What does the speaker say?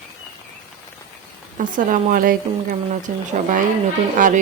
আসসালামু আলাইকুম, কেমন আছেন সবাই? নতুন আরও।